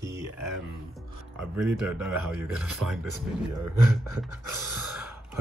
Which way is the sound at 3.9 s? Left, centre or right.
Centre.